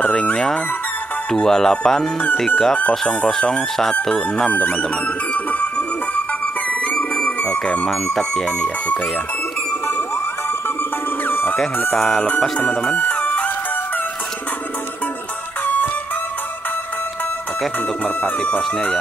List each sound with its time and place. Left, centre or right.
0.0 s speech: left
4.5 s music: left
7.9 s speech: centre
11.2 s music: left
12.2 s music: left
15.6 s music: left
18.0 s music: left